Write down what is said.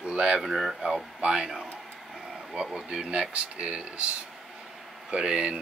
Lavender albino. What we'll do next is put in